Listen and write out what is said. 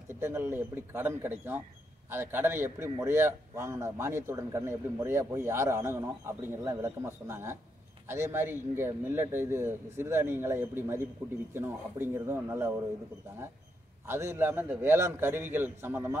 திட்டங்களில் எப்படி கடன் கிடைக்கும், அந்த கடனை எப்படி முறையாக வாங்கணும், மானியத்துடன் கடனை எப்படி முறையாக போய் யாரை அணுகணும் அப்படிங்கிறதெல்லாம் விளக்கமாக சொன்னாங்க. அதே மாதிரி இங்கே மில்லட் இது சிறுதானியங்களை எப்படி மதிப்பு கூட்டி விற்கணும் அப்படிங்கிறதும் நல்ல ஒரு இது கொடுத்தாங்க. அது இல்லாமல் இந்த வேளாண் கருவிகள் சம்மந்தமாக.